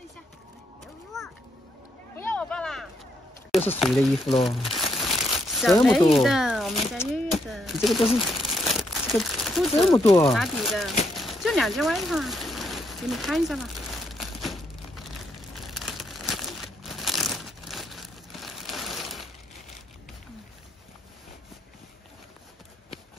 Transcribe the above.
不要我抱啦。这是谁的衣服喽？这么多的，我们家月月的。你这个都是，这个这么多。打底的，就两件外套，给你看一下吧。